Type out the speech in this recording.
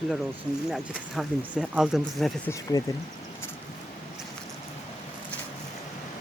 Şükürler olsun binlerce kez halimize, aldığımız nefese şükredelim.